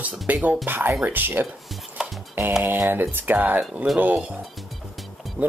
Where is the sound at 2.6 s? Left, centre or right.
Right.